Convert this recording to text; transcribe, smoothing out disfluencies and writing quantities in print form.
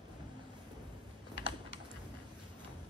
(no speech)